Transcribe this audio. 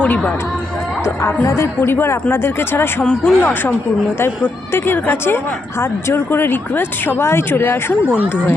পরিবার। তো আপনাদের পরিবার আপনাদেরকে ছাড়া সম্পূর্ণ অসম্পূর্ণ। তাই প্রত্যেকের কাছে হাত জোর করে রিকোয়েস্ট, সবাই চলে আসুন বন্ধু হয়ে।